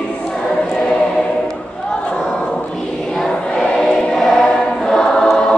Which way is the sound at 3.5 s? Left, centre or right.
Centre.